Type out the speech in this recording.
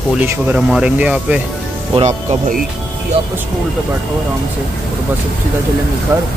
Polish वगैरह मारेंगे यहाँ पे। और आपका भाई यहाँ पे स्टूल पे बैठा हुआ आराम से, और बस अब सीधा चलेंगे घर।